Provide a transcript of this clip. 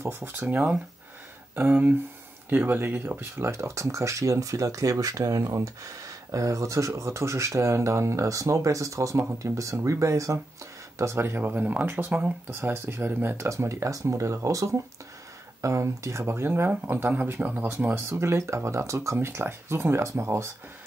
Vor 15 Jahren. Hier überlege ich, ob ich vielleicht auch zum Kaschieren vieler Klebestellen und Retuschestellen dann Snowbases draus mache und die ein bisschen rebase. Das werde ich aber wenn im Anschluss machen. Das heißt, ich werde mir jetzt erstmal die ersten Modelle raussuchen, die ich reparieren werde. Und dann habe ich mir auch noch was Neues zugelegt, aber dazu komme ich gleich. Suchen wir erstmal raus.